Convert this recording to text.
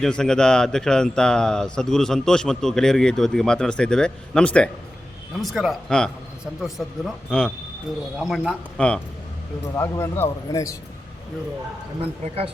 ಸಂಘದ ಅಧ್ಯಕ್ಷರಾದಂಥ ಸದ್ಗುರು ಸಂತೋಷ್ ಮತ್ತು ಗೆಳೆಯರಿಗೆ ಜೊತೆಗೆ ಮಾತನಾಡಿಸ್ತಾ ಇದ್ದೇವೆ. ನಮಸ್ತೆ. ನಮಸ್ಕಾರ. ಸಂತೋಷ್ ಸದ್ಗುರು. ಇವರು ರಾಮಣ್ಣ, ಇವರು ರಾಘವೇಂದ್ರ, ಅವರು ಗಣೇಶ್, ಇವರು MN Prakash.